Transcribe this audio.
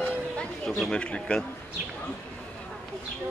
Doch einmal Schluck, gell?